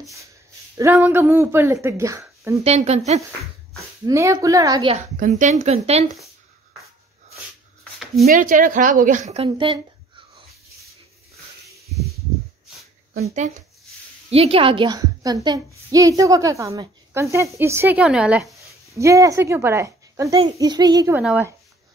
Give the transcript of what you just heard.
रावण का मुंह ऊपर लटक गया। Content content. नया कूलर आ गया। Content content. मेरा चेहरा खराब हो गया। Content content. ये क्या आ गया? कंटेंट। ये ईंटों का क्या काम है? कंटेंट। इससे क्या होने वाला है? ये ऐसे क्यों पड़ा है? कंटेंट। इसमें ये क्यों बना हुआ है?